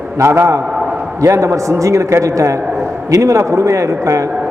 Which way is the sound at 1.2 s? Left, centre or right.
Right.